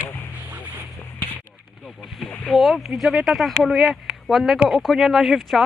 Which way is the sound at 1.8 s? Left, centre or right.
Centre.